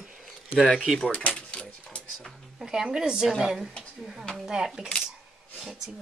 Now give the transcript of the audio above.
The keyboard comes with a laser pointer, so. Okay, I'm gonna zoom in on that because I can't see.